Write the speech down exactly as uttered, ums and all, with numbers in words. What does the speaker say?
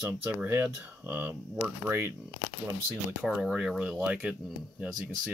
Sumps ever had. Um, worked great. What I'm seeing in the card already, I really like it, and as you can see,